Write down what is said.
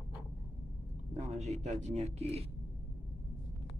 Dá uma ajeitadinha aqui.